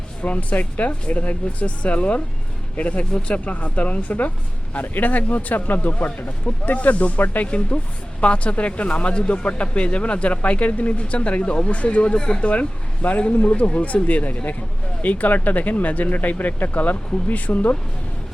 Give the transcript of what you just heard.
Front সাইডটা, এটা থাকবে হচ্ছে সালোয়ার, এটা থাকবে হচ্ছে আপনার হাতার অংশটা, আর এটা থাকবে হচ্ছে আপনার দোপাট্টাটা। প্রত্যেকটা দোপাট্টাই কিন্তু 5 হাতের একটা নামাজি দোপাট্টা পেয়ে যাবেন। আর যারা পাইকারিতে নিতে চান তারা কিন্তু অবশ্যই যোগাযোগ করতে পারেন, বাইরে কিন্তু মূলত হোলসেল দিয়ে থাকে। দেখেন এই কালারটা দেখেন, ম্যাজেন্ডা টাইপের একটা কালার, খুবই সুন্দর।